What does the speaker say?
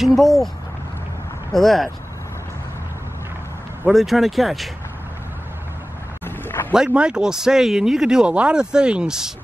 Bowl? Look at that. What are they trying to catch? Like Michael was saying, you can do a lot of things.